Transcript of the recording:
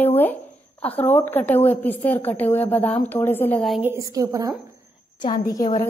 हुए अखरोट, कटे हुए पिस्ते और कटे हुए बादाम थोड़े से लगाएंगे। इसके ऊपर हम चांदी के वरक।